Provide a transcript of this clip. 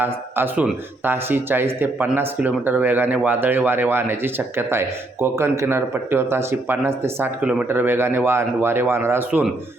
असून ताशी 40 ते 50 किलोमीटर वेगाने वादळी वारे वाहण्याची शक्यता आहे. कोकण किनारपट्टीवर ताशी 50 ते 60 किलोमीटर वेगाने वारे वाहणार असून.